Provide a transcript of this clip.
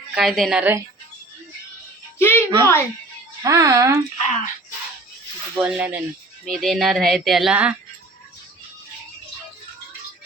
काय देणार आहे? बॉल. हा, बॉल नाही देणार, मी देणार आहे त्याला.